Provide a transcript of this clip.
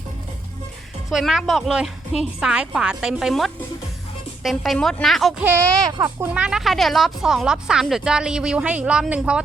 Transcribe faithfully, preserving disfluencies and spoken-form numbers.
สวยมากบอกเลยนี่ซ้ายขวาเต็มไปหมด เต็มไปหมดนะ โอเค ขอบคุณมากนะคะ เดี๋ยวรอบ สอง รอบ สาม เดี๋ยวจะรีวิวให้อีกรอบหนึ่งเพราะว่า